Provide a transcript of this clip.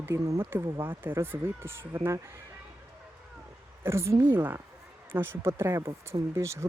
Людину мотивувати, розвити, щоб вона розуміла нашу потребу в цьому більш глибокому.